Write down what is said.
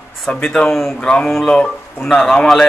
సబ్బితం గ్రామంలో ఉన్న రామాలయ.